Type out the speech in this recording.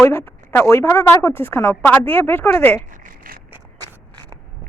তা ওইভাবে বার করছিস কেন? পা দিয়ে বের করে দে।